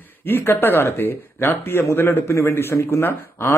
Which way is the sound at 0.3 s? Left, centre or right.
Left.